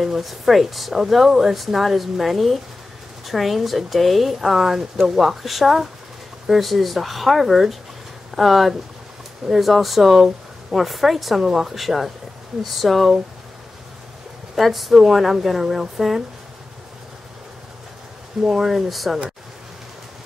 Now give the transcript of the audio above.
With freights, although it's not as many trains a day on the Waukesha versus the Harvard, there's also more freights on the Waukesha. So that's the one I'm gonna railfan more in the summer.